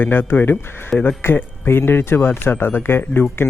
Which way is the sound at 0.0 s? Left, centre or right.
Left.